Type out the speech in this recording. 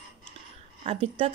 अभी तक।